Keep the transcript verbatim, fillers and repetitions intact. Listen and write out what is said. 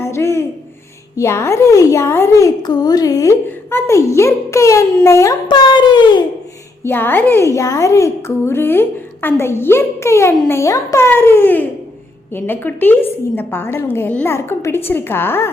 யாரு யாரு யாரு கூறு, அந்த இயற்கை அன்னையாம் பாரு. யாரு யாரு கூறு, அந்த இயற்கை அன்னையாம் பாரு. என்ன குட்டீஸ், இந்த பாடல் உங்க எல்லாருக்கும் பிடிச்சிருக்கா?